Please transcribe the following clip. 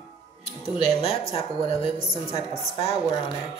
Through that laptop or whatever, it was some type of spyware on there.